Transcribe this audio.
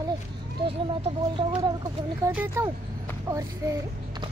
तो इसलिए मैं तो बोल रहा हूँ डैडी को फ़ोन कर देता हूँ और फिर।